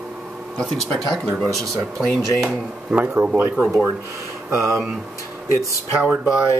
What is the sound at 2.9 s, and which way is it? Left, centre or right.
Speech, centre.